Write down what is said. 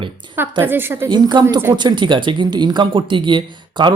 পাপ কাজের সাথে যুক্ত হয়ে যায়। ইনকাম তো করছেন ঠিক আছে, কিন্তু ইনকাম করতে গিয়ে কারো।